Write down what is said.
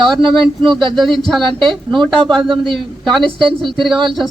Government ను గద్దెదించాలంటే 119 కాన్స్టిట్యున్సీలు తిరగవలసి.